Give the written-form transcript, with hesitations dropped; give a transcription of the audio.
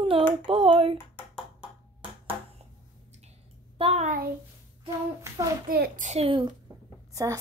Now. Bye. Bye. Don't forget to